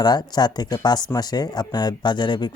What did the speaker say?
4 থেকে 5 মাসে আপনার বাজারে বিক্রি।